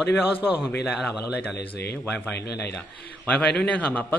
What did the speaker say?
Portable hotspot ဖွင့်ပေးလိုက်အဲ့ဒါဘာလုပ်လိုက်တာလဲဆိုရင် Wi-Fi လွှင့်လိုက်တာ။ Wi-Fi လွှင့်တဲ့အခါမှာ။